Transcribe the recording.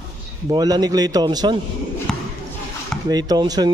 Bola ni Klay Thompson. Klay Thompson.